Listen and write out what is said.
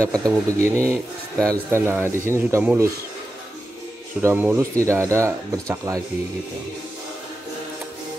Ketemu begini style-style. Nah, di sini sudah mulus, tidak ada bercak lagi gitu.